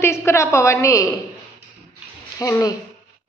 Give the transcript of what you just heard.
తీసుకురా పవన్నీ అన్నీ.